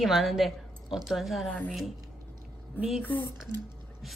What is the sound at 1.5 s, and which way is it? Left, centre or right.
Speech, left.